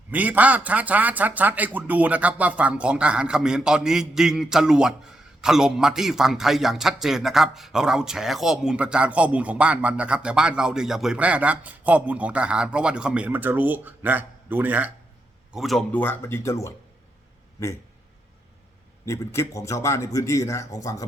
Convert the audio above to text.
มีภาพช้าๆ ชัดๆ ให้คุณดูนะครับ ว่าฝั่งของทหารเขมรตอนนี้ยิงจรวดถล่มมาที่ฝั่งไทยอย่างชัดเจนนะครับ เราแฉข้อมูลประจานข้อมูลของบ้านมันนะครับ แต่บ้านเราเนี่ยอย่าเผยแพร่นะ ข้อมูลของทหารเพราะว่าเดี๋ยวเขมรมันจะรู้นะ ดูนี่ฮะ คุณผู้ชมดูฮะมันยิงจรวด นี่เป็นคลิปของชาวบ้านในพื้นที่นะของฝั่งเข